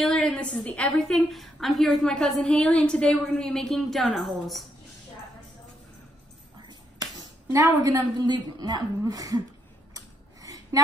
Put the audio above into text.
And this is the Everything. I'm here with my cousin Haley, and today we're going to be making donut holes. Now we're gonna leave. Now.